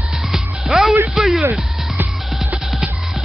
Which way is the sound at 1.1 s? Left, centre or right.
Centre.